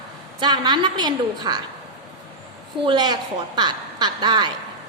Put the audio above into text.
จากนั้นนักเรียนดูค่ะ คู่แรกขอตัดตัดได้